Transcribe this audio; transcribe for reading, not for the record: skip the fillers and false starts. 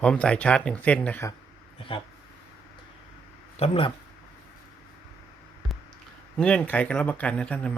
พร้อมสายชาร์จหนึ่งเส้นนะครับ สำหรับ เงื่อนไขการรับประกันนะท่านส